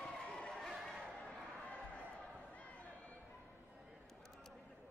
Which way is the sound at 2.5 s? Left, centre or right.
Left.